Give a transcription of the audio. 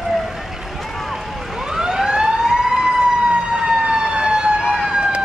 (no speech)